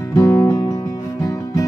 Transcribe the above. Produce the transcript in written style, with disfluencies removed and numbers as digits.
(no speech)